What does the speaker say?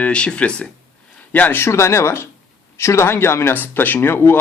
Şifresi. Yani şurada ne var? Şurada hangi amino asit taşınıyor?